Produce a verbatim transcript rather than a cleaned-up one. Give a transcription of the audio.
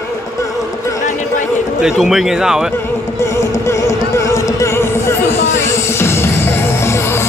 Để Thu Minh hay sao ấy.